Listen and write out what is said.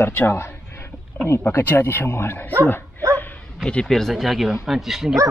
Торчало. И покачать еще можно. Все. И теперь затягиваем антишлинги.